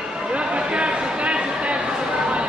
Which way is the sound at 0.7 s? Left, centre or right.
Right.